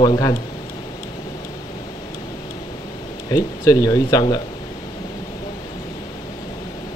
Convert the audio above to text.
玩看。哎，这里有一张了。